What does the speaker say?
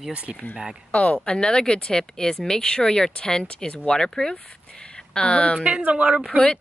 Your sleeping bag. Oh, another good tip is make sure your tent is waterproof. Oh, tents are waterproof. Put